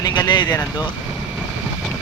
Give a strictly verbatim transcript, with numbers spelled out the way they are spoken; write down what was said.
ರನ್ನಿಂಗಲ್ಲೇ ಇದೆ ನಂದು.